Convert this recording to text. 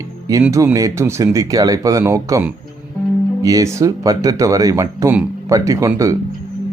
இன்றும் நேற்றும் சிந்திக்க அழைப்பதன் நோக்கம், இயேசு பற்றற்றவரை மட்டும் பற்றி கொண்டு.